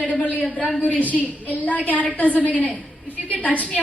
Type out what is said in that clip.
Nedumpally, Abram Qureshi, എല്ലാ ക്യാരക്ടേഴ്സും ഇങ്ങനെ if you can touch me.